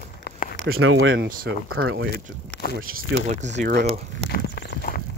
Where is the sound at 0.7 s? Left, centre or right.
Right.